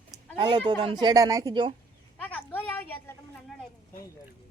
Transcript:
હાલો તો તમે શેડા નાખી જો. કાકા, દોરી આવી જાય એટલે તમને નડે નહીં.